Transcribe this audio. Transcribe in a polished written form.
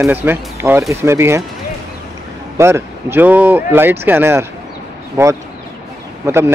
इसमें और इसमें भी हैं, पर जो लाइट्स के हैं ना यार, बहुत मतलब।